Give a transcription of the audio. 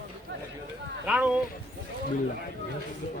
93.